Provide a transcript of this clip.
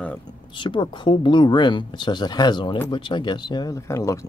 Super cool blue rim, it says it has on it, which I guess, yeah, it kind of looks